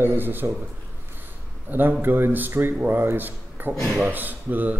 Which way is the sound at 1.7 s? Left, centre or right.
Right.